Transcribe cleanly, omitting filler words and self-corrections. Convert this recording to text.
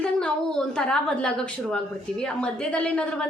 ನಾವು ಒಂಥರ ಬದಲಾಗಕ್ಕೆ ಶುರುವಾಗ್ಬಿಡ್ತೀವಿ. ಆ ಮಧ್ಯದಲ್ಲಿ ಏನಾದರೂ ಬಂದು.